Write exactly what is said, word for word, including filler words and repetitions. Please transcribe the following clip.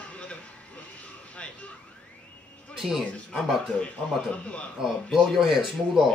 ten. I'm about to I'm about to uh, blow your head smooth off.